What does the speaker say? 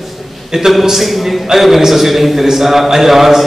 Esto es posible, hay organizaciones interesadas, hay avances.